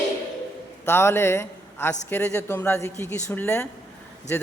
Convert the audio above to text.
তাহলে আজকের যে তোমরা যে কী কী শুনলে যে।